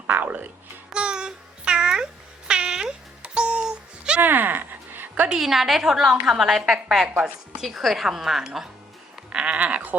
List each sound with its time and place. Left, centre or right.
0.1 s a sound: right
0.9 s babbling: centre
2.5 s music: centre
4.2 s a sound: right
5.3 s a woman's voice: centre
9.1 s sheep: centre